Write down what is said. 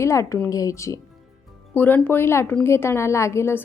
लाटून घ्यायची. पुरणपोळी लाटून घेताना लागेल असं.